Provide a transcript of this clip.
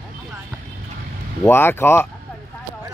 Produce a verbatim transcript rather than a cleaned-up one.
Quá khó.